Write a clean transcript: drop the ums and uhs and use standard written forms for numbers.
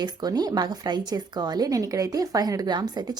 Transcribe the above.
వేసుకొని బాగా ఫ్రై చేసుకోవాలి. నేను ఇక్కడైతే 500 గ్రామ్స్ అయితే